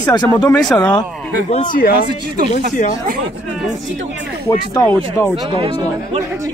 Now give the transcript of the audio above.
什么都没想啊，没关系啊，没关系啊，没关系。我知道，我知道，我知道，我知道。